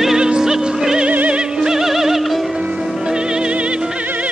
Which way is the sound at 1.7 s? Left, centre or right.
Centre.